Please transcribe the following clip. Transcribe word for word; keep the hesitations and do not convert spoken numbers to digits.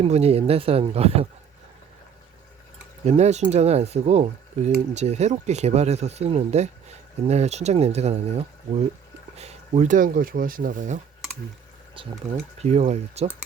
분이 옛날 사람인가 봐요. 옛날 춘장을 안 쓰고 요즘 이제 새롭게 개발해서 쓰는데 옛날 춘장 냄새가 나네요. 올, 올드한 걸 좋아하시나 봐요. 음, 자, 한번 비벼봐야겠죠?